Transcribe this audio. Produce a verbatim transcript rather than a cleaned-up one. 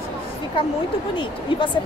Fica muito bonito. E você